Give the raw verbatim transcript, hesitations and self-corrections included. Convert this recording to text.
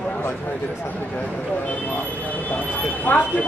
बाजा वगैरह साथ बजाया जाता है और वहाँ डांस करते हैं।